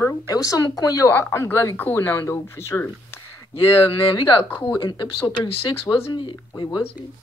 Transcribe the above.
Bro, hey, what's up, McQueen? Yo, I'm glad we cool now, though, for sure. Yeah, man, we got cool in episode 36, wasn't it? Wait, was it?